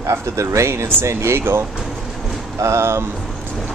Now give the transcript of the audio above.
After the rain in San Diego.